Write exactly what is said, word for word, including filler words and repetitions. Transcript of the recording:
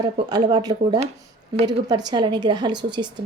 అలవాట్లు కూడా మెరుగుపరచాలని గ్రహాలు సూచిస్తున్నాయి.